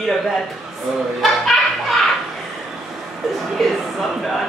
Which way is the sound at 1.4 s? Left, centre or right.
Centre.